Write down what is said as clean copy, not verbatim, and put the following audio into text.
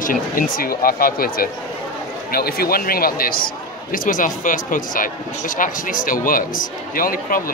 Into our calculator. Now, if you're wondering about this, this was our first prototype, which actually still works. The only problem